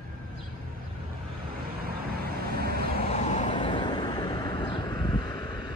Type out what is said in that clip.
(no speech)